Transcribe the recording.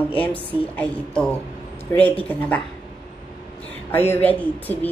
Mag-MC ay ito. Ready ka na ba? Are you ready to be